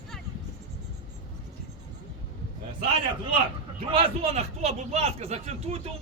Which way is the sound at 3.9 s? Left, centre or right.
Right.